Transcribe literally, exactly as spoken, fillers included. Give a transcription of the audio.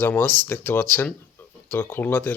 মাছ দেখতে পাচ্ছেন। তবে খুলনাতে।